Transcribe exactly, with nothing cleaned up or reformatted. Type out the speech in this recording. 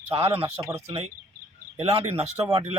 చాలా నష్టపరుస్తున్నాయి. ఎలాంటి నష్టం వాటిల్ల.